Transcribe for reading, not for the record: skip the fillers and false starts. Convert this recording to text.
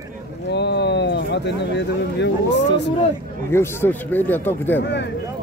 واه عطينا فيها دابا 176. 176 اللي عطوك دابا.